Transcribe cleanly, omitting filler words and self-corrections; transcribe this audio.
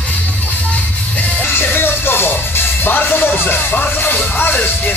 Dzisiaj wyjątkowo. Bardzo dobrze, ależ nie.